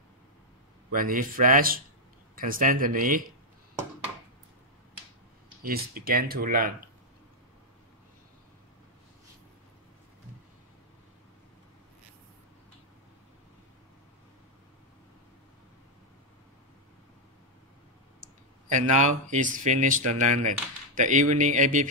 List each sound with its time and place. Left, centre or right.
0.9 s speech: right
5.6 s speech: right
18.7 s speech: right